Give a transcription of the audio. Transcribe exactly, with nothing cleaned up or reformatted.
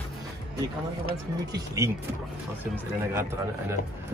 Hier kann man so ganz gemütlich liegen. Außerdem ist Elena gerade dran, eine